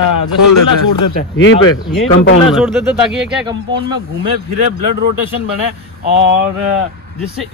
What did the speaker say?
जैसे खुला छोड़ देते हैं यहीं पे, कंपाउंड में छोड़ देते हैं, ताकि ये क्या कंपाउंड में घूमे फिरे, ब्लड रोटेशन बने और जिससे।